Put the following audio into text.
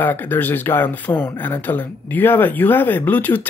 There's this guy on the phone, and I tell him, "Do you have a Bluetooth